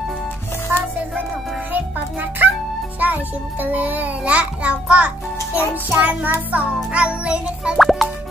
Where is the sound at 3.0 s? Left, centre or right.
Right.